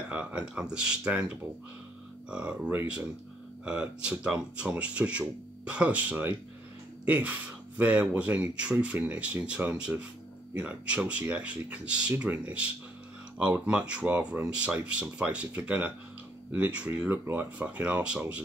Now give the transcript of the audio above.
And understandable reason to dump Thomas Tuchel. Personally, if there was any truth in this, in terms of, you know, Chelsea actually considering this, I would much rather them save some face. If they're going to literally look like fucking arseholes.